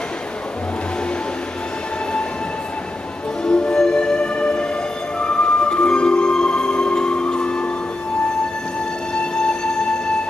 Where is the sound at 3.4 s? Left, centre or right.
Centre.